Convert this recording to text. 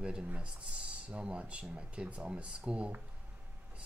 And missed so much, and my kids all missed school.